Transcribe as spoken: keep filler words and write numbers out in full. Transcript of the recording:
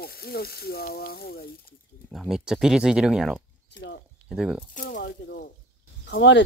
イノシシは会わん方がいいって言ってる。あ、めっちゃピリついてるんやろ。違う。え、どういうこと？それもあるけど、噛まれ。